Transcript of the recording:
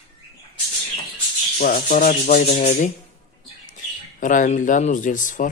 وفراد البيضة هذه راه عمل لها النص ديال الصفر.